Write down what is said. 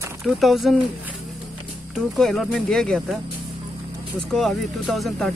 2002 को अलॉटमेंट दिया गया था, उसको अभी 2013।